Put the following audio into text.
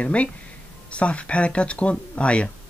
Fermé. صافي، بحال هكا تكون هاهي.